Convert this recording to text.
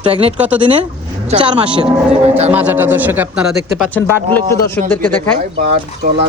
Pregnant কত দিনের? 4 মাসের। মাজাটা দর্শক আপনারা দেখতে পাচ্ছেন, বাটগুলো একটু দর্শকদেরকে দেখাই। বাট তলা।